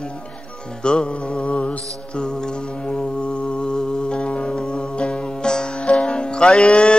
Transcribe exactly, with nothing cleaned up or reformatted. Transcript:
dostumu. Kayıp.